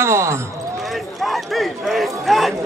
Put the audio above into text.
Bravo.